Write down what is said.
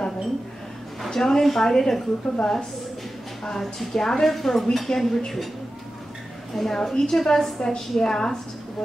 Joan invited a group of us to gather for a weekend retreat. And now each of us that she asked